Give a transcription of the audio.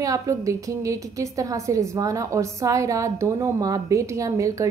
आप लोग देखेंगे कि किस तरह से रिजवाना और सायरा दोनों माँ बेटियां मिलकर।